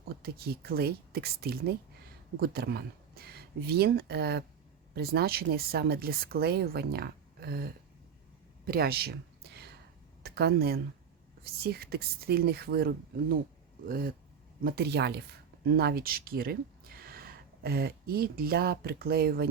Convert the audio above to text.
От такий клей текстильний Гутерман. Він призначений саме для склеювання пряжі, тканин, всіх текстильних виробів, ну, матеріалів, навіть шкіри, і для приклеювання.